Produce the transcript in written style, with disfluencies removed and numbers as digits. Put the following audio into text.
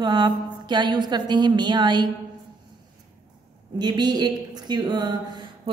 तो आप क्या यूज़ करते हैं? मे आई। ये भी एक।